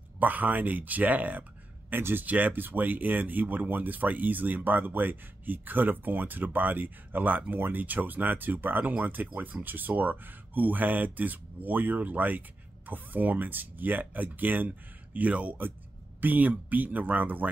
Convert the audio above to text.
behind a jab and just jab his way in, he would have won this fight easily. And by the way, he could have gone to the body a lot more, and he chose not to. But I don't want to take away from Chisora, who had this warrior-like performance yet again, you know, being beaten around the ring.